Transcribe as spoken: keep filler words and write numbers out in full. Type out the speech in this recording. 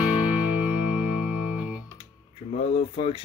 Tremolo function.